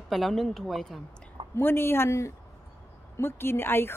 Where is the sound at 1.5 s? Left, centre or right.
Left.